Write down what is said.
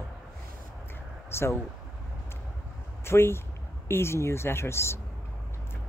So, 3 easy newsletters.